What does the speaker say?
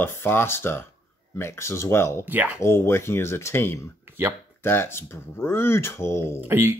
Faster mechs as well. Yeah. All working as a team. Yep. That's brutal. Are you